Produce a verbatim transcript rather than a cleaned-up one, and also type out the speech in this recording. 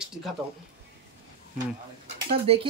दिखाता हूँ सर, देखिए।